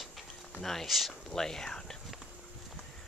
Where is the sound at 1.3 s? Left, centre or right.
Centre.